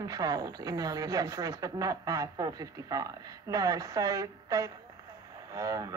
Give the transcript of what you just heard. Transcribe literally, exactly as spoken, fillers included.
Controlled in earlier Yes. centuries, but not by four fifty-five. No, so they...